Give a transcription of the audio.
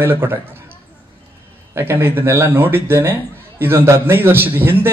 ಮೇಲೆ ಕೊಟ್ಟಾಗ್ತಾರೆ. ಯಾಕಂದರೆ ಇದನ್ನೆಲ್ಲ ನೋಡಿದ್ದೇನೆ. ಇದೊಂದು 15 ವರ್ಷದ ಹಿಂದೆ.